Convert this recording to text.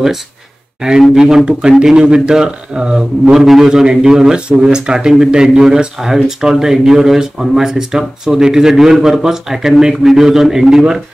And we want to continue with the more videos on EndeavourOS. So we are starting with the EndeavourOS. I have installed the EndeavourOS on my system. So that is a dual purpose. I can make videos on Endeavour.